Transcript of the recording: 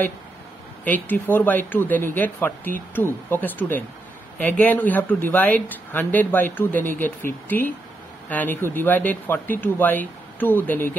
84 by 2, then you get 42. Okay student, again we have to divide 100 by 2, then you get 50, and if you divide it 42 by 2, then you get